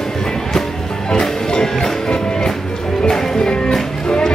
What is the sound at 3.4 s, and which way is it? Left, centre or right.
Music, left.